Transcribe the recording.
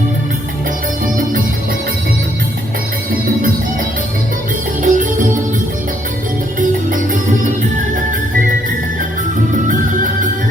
(no speech)